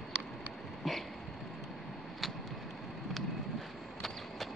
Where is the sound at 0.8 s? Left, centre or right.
Centre.